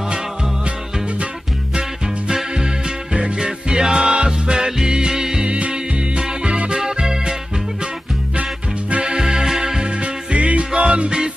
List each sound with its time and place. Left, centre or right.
2.5 s music: centre
5.5 s music: right
6.7 s music: centre
9.0 s music: centre
10.3 s music: right